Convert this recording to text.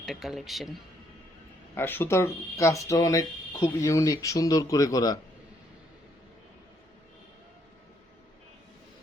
একটা কালেকশন। আর সুতার কাজটা অনেক খুব ইউনিক, সুন্দর করে করা।